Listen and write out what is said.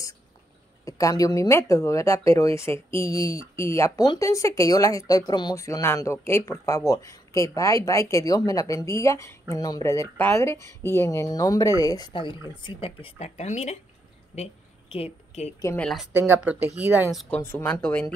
cambio mi método, ¿verdad? Pero ese, y apúntense que yo las estoy promocionando, ¿ok? Por favor. Ok, bye, bye, que Dios me las bendiga en el nombre del Padre y en el nombre de esta Virgencita que está acá, mire, ve, que me las tenga protegidas con su manto bendito.